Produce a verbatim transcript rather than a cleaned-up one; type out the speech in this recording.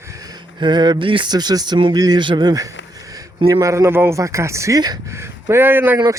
E, Bliscy wszyscy mówili, żebym nie marnował wakacji. No ja jednak no,